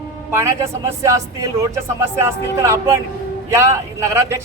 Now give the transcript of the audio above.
पाण्याच्या समस्या असतील, रोडच्या समस्या असतील, तर आपण या नगराध्यक्ष.